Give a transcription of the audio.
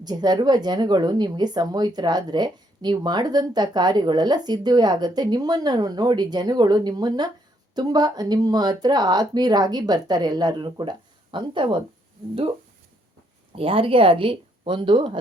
ಸರ್ವ ಜನಗಳು ನಿಮಗೆ ಸಮ್ಮೋಹಿತರಾದರೆ ನೀವು ಮಾಡಿದಂಥ ಕಾರ್ಯಗಳೆಲ್ಲ ಸಿದ್ಧವೇ ಆಗುತ್ತೆ. ನಿಮ್ಮನ್ನು ನೋಡಿ ಜನಗಳು ನಿಮ್ಮನ್ನು ತುಂಬ ನಿಮ್ಮ ಹತ್ರ ಆತ್ಮೀಯರಾಗಿ ಬರ್ತಾರೆ ಎಲ್ಲರೂ ಕೂಡ. ಅಂತ ಒಂದು ಯಾರಿಗೇ ಆಗಲಿ ಒಂದು.